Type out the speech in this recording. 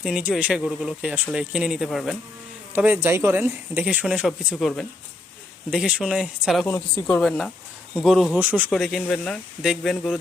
নিজেও এসে গরুগুলোকে আসলে কিনে নিতে পারবেন। তবে যাই করেন, দেখে শুনে সব কিছু করবেন, দেখে শুনে ছাড়া কোনো কিছুই করবেন না। গরু হুস হুস করে কিনবেন না, দেখবেন গরু।